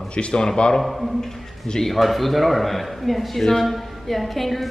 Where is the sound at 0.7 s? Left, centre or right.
Centre.